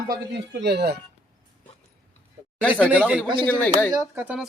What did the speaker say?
बाकी काय सरकार आपण निघेल नाही काय? कचानाच.